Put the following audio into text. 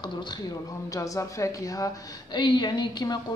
تقدروا تخيروا لهم جزر، فاكهة، اي يعني كيما.